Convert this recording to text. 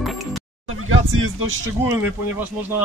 Nawigacji jest dość szczególny, ponieważ można